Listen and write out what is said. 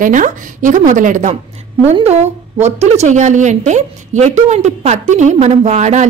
సరేనా? ఇక మొదలెడదాం. ముందు ఒత్తులు చేయాలి అంటే ఎటువంటి పత్తిని మనం వాడాలి.